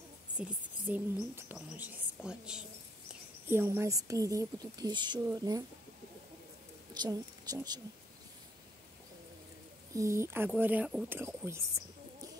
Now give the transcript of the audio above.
Se eles quiserem muito pra longe, eles podem. E é o mais perigo do bicho, né? Tchum, tchum, tchum. E agora outra coisa.